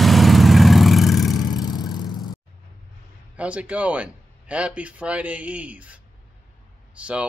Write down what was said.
How's it going? Happy Friday Eve. So